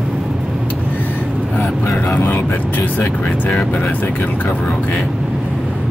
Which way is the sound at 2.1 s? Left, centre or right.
Left.